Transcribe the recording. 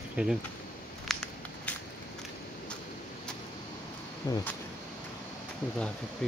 Gidelim. Evet. Burada hafif bir